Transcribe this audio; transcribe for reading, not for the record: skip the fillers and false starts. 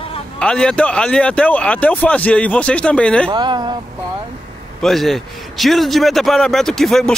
Ali até eu fazia, e vocês também, né? Mas, rapaz. Pois é. Tiro de meta para Beto, que foi buscar.